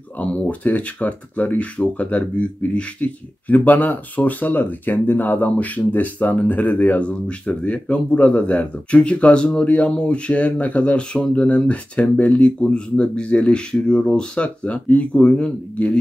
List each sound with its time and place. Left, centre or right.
0.2 s speech: left